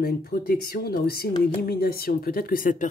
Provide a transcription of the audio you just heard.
On a une protection, on a aussi une élimination. Peut-être que cette personne